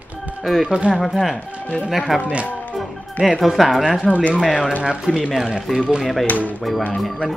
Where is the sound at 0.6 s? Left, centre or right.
Right.